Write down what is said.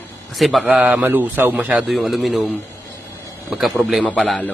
Kasi baka malusaw masyado yung aluminum, magka-problema palalo.